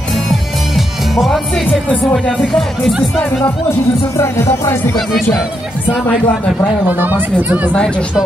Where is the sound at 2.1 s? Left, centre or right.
Centre.